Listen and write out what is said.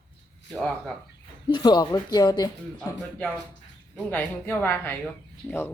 สิออกดอก ออกรถเกี่ยวติ อืมออกรถเดียวลุงไก่เฮงเที่ยวว่าหายอยู่ ออก